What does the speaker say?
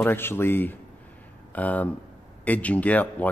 Not actually edging out like.